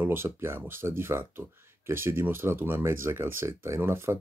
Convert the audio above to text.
Non lo sappiamo, sta di fatto che si è dimostrato una mezza calzetta e non ha fatto.